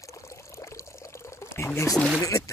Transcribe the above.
Ayan guys, nahuli ulit.